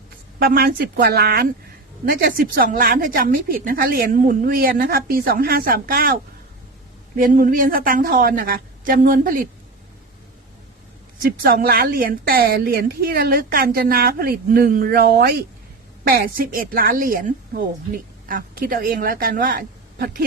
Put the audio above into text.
ประมาณ 10 กว่าล้าน น่าจะ 12 ล้านถ้าจำไม่ผิดนะคะ เหรียญหมุนเวียนนะคะ ปี 2539 เหรียญหมุนเวียนสตางค์ทอนนะคะจำนวนผลิต 12 ล้านเหรียญแต่เหรียญที่ระลึกกาญจนาผลิต 181 ล้านเหรียญโอ้นี่อ่ะคิดเอาเองแล้วกันว่าที่